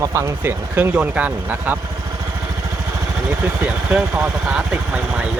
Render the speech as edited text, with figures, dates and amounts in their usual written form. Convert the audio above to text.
มาฟังเสียงเครื่องยนต์กันนะครับ อันนี้คือเสียงเครื่องตอนสตาร์ทติดใหม่ๆ